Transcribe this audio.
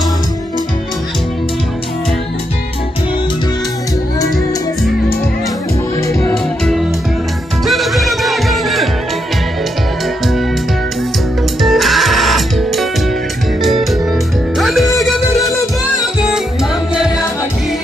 Twende, twende, twende, twende, twende.